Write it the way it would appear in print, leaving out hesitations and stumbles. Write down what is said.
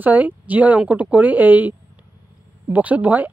যি হয় অংকটো কৰি এই বক্সত বহাই।